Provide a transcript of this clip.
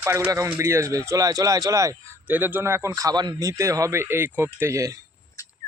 পায়রাগুলো এখন বেরিয়ে আসবে। চলায় চলায় চলায়। তো এদের জন্য এখন খাবার নিতে হবে এই খোপ থেকে।